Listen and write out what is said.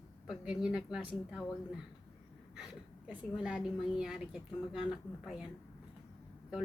Pag ganyan na klaseng tawag na. Kasi wala din mangyayari kahit kamag-anak mo pa yan. Ikaw.